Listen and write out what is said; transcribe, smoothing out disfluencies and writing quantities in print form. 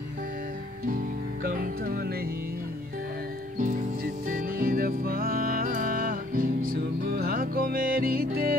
है, कम तो नहीं है। जितनी दफा सुबह को मेरी।